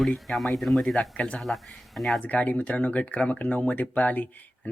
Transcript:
या मैदानामध्ये दाखल झाला आणि आज गाडी मित्रांनो गट क्रमांक 9मध्ये पळाली. आणि.